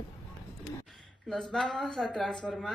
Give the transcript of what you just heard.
Nos vamos a transformar.